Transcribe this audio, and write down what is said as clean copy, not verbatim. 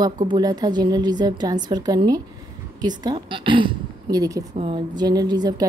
आपको बोला था general reserve transfer करने, किसका, ये देखिए जनरल रिजर्व।